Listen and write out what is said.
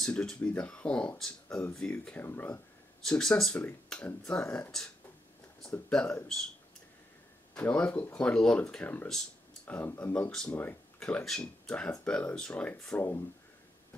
Consider to be the heart of a view camera successfully, and that is the bellows. Now I've got quite a lot of cameras amongst my collection that have bellows, right, from